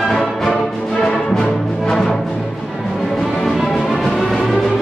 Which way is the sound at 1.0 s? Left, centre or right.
Centre.